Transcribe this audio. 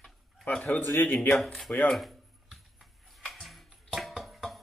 把头直接剪掉，不要了。